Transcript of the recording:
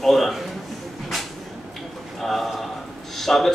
Oran. Sabit.